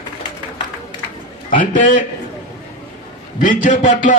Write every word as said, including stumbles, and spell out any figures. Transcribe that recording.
అంటే విద్య పట్ల.